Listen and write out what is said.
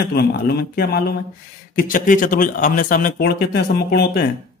तुम्हें मालूम है, क्या मालूम है कि चक्रीय चतुर्भुज आमने सामने कोण कितने समकोण होते हैं?